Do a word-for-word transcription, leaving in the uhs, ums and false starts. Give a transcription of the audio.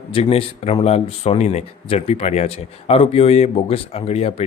જિગ્નેશ રમલાલ સોનીને ઝડપી પાડ્યા છે. આરોપીઓએ બોગસ આંગળીયા.